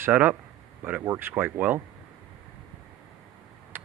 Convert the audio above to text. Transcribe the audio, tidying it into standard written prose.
Setup, but it works quite well.